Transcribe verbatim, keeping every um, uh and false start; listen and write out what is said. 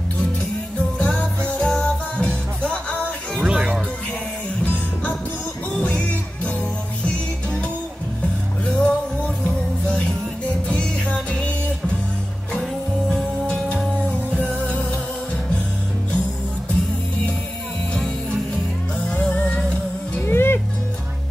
Really hard.